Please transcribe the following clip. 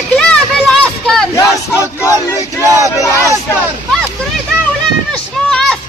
كلاب العسكر، يسقط كل كلاب العسكر. مصر دولة مش معسكر.